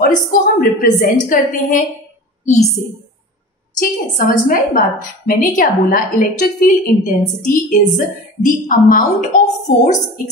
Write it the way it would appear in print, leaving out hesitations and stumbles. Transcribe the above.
और इसको हम रिप्रेजेंट करते हैं E से। ठीक है, समझ में आई बात? मैंने क्या बोला, electric field intensity is the amount of force. एक